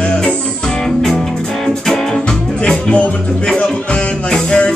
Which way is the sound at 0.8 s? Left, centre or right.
Centre.